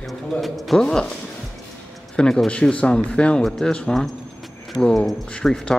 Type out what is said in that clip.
Pull up. Finna go shoot some film with this one. A little street photography.